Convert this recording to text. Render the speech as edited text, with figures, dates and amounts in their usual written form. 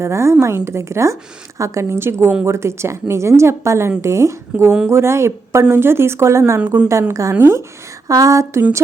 కదా మా ఇంటి దగ్గర, అక్కడి నుంచి గోంగూర తెచ్చా. నిజం చెప్పాలంటే గోంగూర ఎప్పటి నుంచో తీసుకోవాలని అనుకుంటాను, కానీ ఆ తుంచ.